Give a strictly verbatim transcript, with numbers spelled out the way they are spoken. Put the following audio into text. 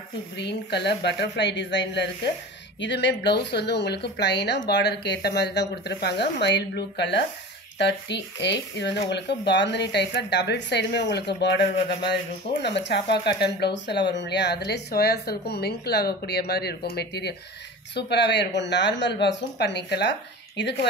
Green colour butterfly டிசைனில் இருக்குது. இதுவுமே ப்ளவுஸ் வந்து உங்களுக்கு ப்ளைனாக பார்டருக்கு ஏற்ற மாதிரி தான் கொடுத்துருப்பாங்க. மயில் blue colour thirty eight. இது வந்து உங்களுக்கு பாந்தினி டைப்பில் டபுள் சைடுமே உங்களுக்கு பார்டர் வர்ற மாதிரி இருக்கும். நம்ம சாப்பா காட்டன் ப்ளவுஸ் எல்லாம் வரும் இல்லையா, அதுலேயே சோயா சில்க்கும் மிங்கிள் ஆகக்கூடிய மாதிரி இருக்கும். மெட்டீரியல் சூப்பராகவே இருக்கும். நார்மல் வாஷும் பண்ணிக்கலாம். இதுக்கு.